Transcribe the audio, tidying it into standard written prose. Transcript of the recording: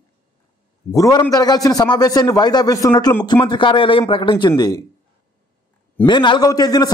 గురువారం జరగాల్సిన సమావేశాన్ని వాయిదా వేస్తున్నట్లు ముఖ్యమంత్రి కార్యాలయం ప్రకటించింది. మే 4వ తేదీన.